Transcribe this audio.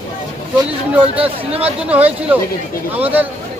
40 minute ওইটা সিনেমার জন্য হয়েছিল আমাদের।